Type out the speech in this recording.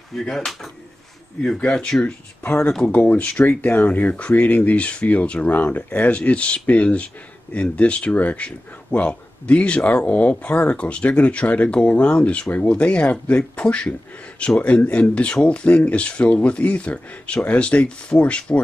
You've got your particle going straight down here, creating these fields around it as it spins in this direction. Well, these are all particles. They're going to try to go around this way. Well, they're pushing. So, and this whole thing is filled with ether. So as they force,